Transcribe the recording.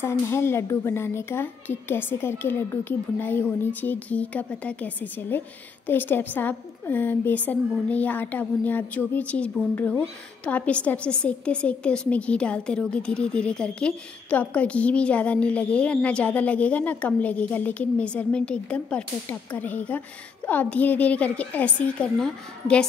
आसान है लड्डू बनाने का कि कैसे करके लड्डू की भुनाई होनी चाहिए, घी का पता कैसे चले। तो इस टाइप से आप बेसन भूने या आटा भूने, आप जो भी चीज़ भून रहे हो तो आप इस टाइप से सेकते सेकते उसमें घी डालते रहोगे धीरे धीरे करके, तो आपका घी भी ज़्यादा नहीं लगेगा, ना ज़्यादा लगेगा ना कम लगेगा, लेकिन मेज़रमेंट एकदम परफेक्ट आपका रहेगा। तो आप धीरे धीरे करके ऐसे ही करना। गैस।